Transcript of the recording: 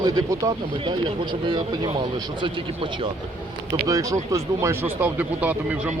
Депутатами, да, я хочу, щоб ви розуміли, що це тільки початок. Тобто, якщо хтось думає, що став депутатом і вже